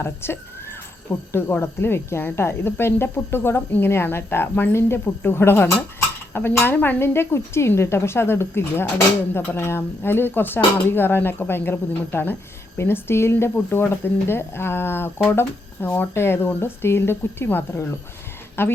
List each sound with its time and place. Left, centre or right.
0.0 s a woman's voice: left